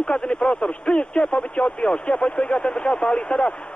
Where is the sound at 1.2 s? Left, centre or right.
Left.